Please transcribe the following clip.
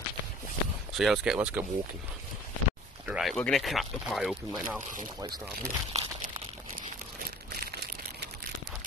So yeah, let's get walking. Right, we're gonna crack the pie open right now because I'm quite starving.